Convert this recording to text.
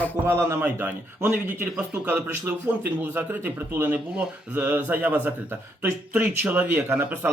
Пакувала на Майдані. Вони, видите ли, постукали, прийшли у фонд, він був закритий, Притули не було, заява закрита. Тобто три чоловіка написали.